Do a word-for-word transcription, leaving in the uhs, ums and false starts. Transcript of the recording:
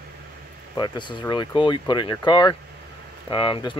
But this is really cool. You put it in your car. Um, just